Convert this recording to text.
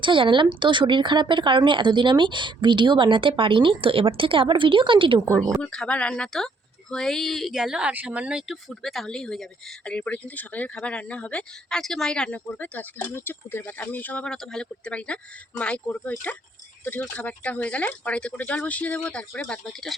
জানালাম। তো শরীর খারাপের কারণে এতদিন আমি ভিডিও বানাতে পারিনি, তো এবার থেকে আবার ভিডিও কন্টিনিউ করব। খাবার রান্না তো হয়েই গেল, আর সামান্য একটু ফুটবে তাহলেই হয়ে যাবে। আর এরপরে কিন্তু সকালের খাবার রান্না হবে। আজকে মাই রান্না করবে, তো আজকে হবে হচ্ছে খুদের ভাত। আমি এসব আবার অত ভালো করতে পারি না, মাই করবে ওইটা। তো ঠিক খাবারটা হয়ে গেলে কড়াইতে করে জল বসিয়ে দেবো, তারপরে বাদ বাকিটা।